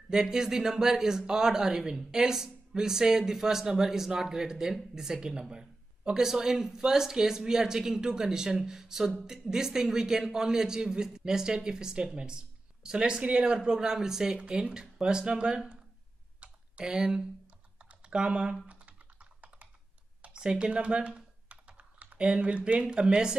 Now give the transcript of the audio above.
That is the number is odd or even. Else we'll say the first number is not greater than the second number. Okay, so in first case we are checking two conditions. So this thing we can only achieve with nested if statements. So let's create our program. We'll say int first number and comma second number, and we'll print a message.